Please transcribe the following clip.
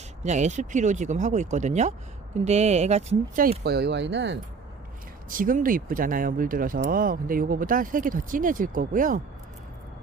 그냥 SP로 지금 하고 있거든요. 근데 애가 진짜 이뻐요. 이 아이는 지금도 이쁘잖아요, 물들어서. 근데 요거보다 색이 더 진해질 거고요.